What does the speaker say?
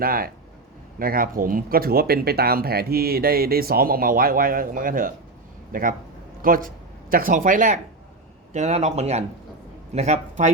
ได้ นะครับผมก็ถือว่าเป็นไปตามแผนที่ได้ซ้อมออกมาไว้มากันเถอะ นะครับ ก็จากสองไฟต์แรก จะชนะน็อกเหมือนกัน นะครับไฟ